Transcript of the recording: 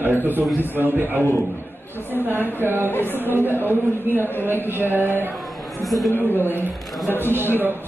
A jak to souvisí s klenoty Aurum? Přesně tak, mně se klenoty Aurum líbí natolik, že jsme se domluvili na příští rok.